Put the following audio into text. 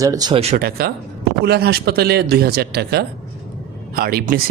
600 টাকা, পপুলার হাসপাতালে 2000 টাকা আর ইবনে।